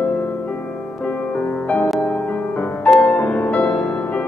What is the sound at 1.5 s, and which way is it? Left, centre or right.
Music, left.